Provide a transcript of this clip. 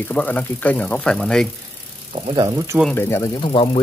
Các bác ấn đăng ký kênh ở góc phải màn hình, cộng với cả nút chuông để nhận được những thông báo mới.